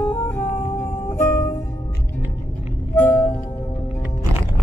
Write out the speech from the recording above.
(no speech)